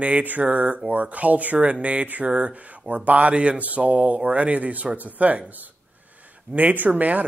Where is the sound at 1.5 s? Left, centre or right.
Right.